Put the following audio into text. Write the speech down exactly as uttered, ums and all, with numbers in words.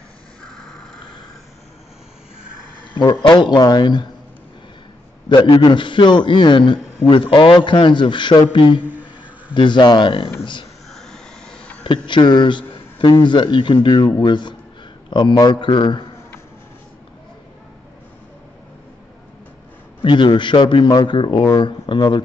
or outline that you're gonna fill in with all kinds of Sharpie designs, pictures, things that you can do with a marker, either a Sharpie marker or another.